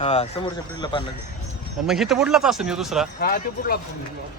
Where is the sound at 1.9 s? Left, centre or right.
Centre.